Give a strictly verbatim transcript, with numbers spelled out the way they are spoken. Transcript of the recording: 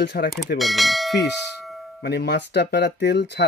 ছাড়া খেতে পারবেন। ফিশ মানে মাছটা আপনারা তেল ছাড়া।